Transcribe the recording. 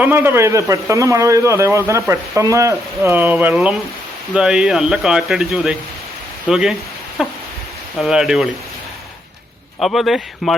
പെട്ടെന്നായിട്ട് പെയ്ത്, പെട്ടെന്ന് മഴ പെയ്തു. അതേപോലെ തന്നെ പെട്ടെന്ന് വെള്ളം ഇതായി, നല്ല കാറ്റടിച്ചു. ഇതേ നോക്കി, നല്ല അടിപൊളി. അപ്പോൾ അതെ, മഴ.